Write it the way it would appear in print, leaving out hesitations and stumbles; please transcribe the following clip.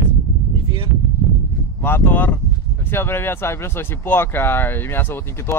Эфир. Мотор. Всем привет, с вами Пылесос Пока, меня зовут Никитос.